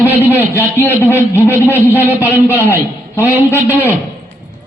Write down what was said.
যুব দিবস জাতীয় যুব দিবস হিসাবে পালন করা হয়। সবাই ওঙ্কার দেবো।